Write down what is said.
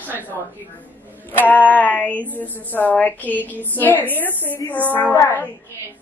Guys, this is our cake. It's so beautiful. This is our cake.